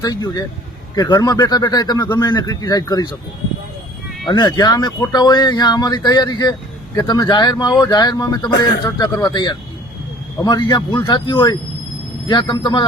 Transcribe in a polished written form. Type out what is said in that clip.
થઈ ગયું છે કે ઘરમાં બેઠા બેઠા તમે ગમે એને ક્રિટિસાઇઝ કરી શકો અને જ્યાં અમે ખોટા હોય ત્યાં અમારી તૈયારી છે કે તમે જાહેરમાં આવો, જાહેરમાં અમે તમારી ચર્ચા કરવા તૈયાર છીએ. અમારી જ્યાં ભૂલ થતી હોય ત્યાં તમે તમારા.